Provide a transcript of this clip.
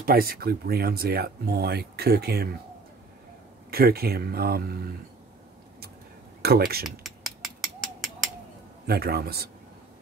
Basically rounds out my Kirkham collection. No dramas.